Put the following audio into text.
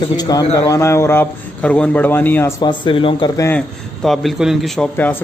कुछ काम करवाना है और आप खरगोन बड़वानी आसपास से बिलोंग करते हैं तो आप बिल्कुल इनकी शॉप पे आ सकते।